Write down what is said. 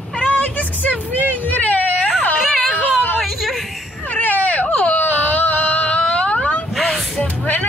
Ρε, έχεις ξεφύγει, ρε. Ρε, εγώ μου είχε. Ρε, Σε μένα.